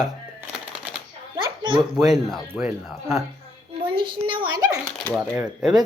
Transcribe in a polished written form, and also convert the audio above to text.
Bak. Bu elini al, bu elini al. Hah, Bunun içinde var değil mi? Var evet. Evet.